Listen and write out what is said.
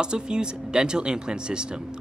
Ossafuse Dental Implant System,